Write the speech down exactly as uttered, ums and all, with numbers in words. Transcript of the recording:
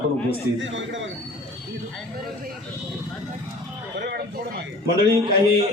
आपण उपस्थित. मंडळी, काही.